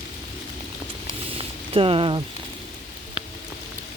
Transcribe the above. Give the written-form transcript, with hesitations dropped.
Та.